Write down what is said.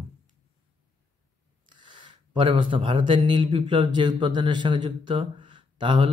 পরের প্রশ্ন, ভারতের নীল বিপ্লব যে উৎপাদনের সঙ্গে যুক্ত তা হল?